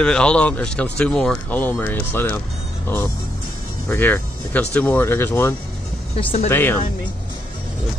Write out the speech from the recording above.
Hold on, there comes two more. Hold on, Marianne, slow down. Hold on. Right here. Here comes two more. There goes one. There's somebody Bam. Behind me.